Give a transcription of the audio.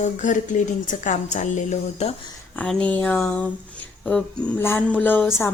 घर क्लिनिंगचं काम चाललेलं होतं आणि लहान मुलं.